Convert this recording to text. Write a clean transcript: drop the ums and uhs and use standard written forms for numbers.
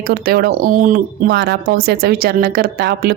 करतो एवढा ऊन वारा पाऊस याचा विचार न करता आपलं.